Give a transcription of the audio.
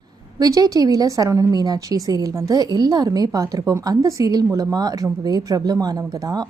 விஜய் டிவியில் சரவணன் மீனாட்சி சீரியல் வந்து எல்லாருமே பார்த்துருப்போம். அந்த சீரியல் மூலமாக ரொம்பவே பிரபலமானவங்க தான்.